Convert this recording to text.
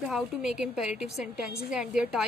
How to make imperative sentences and their type.